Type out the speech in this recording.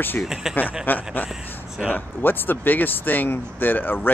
Parachute. So. Yeah. What's the biggest thing that a